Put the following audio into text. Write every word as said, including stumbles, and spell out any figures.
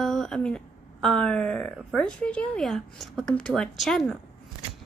I mean our first video, yeah. Welcome to our channel.